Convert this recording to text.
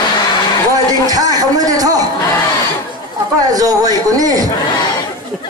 Guay ding tha khou mei di tho. Akai zo guay ku ni.